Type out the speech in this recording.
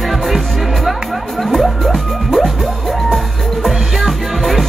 Chez toi.